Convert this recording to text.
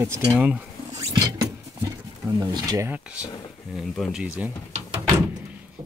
It's down on those jacks and bungees in.